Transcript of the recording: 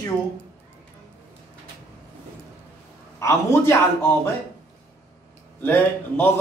Q عمودي على ال AB. ليه؟ الناظم.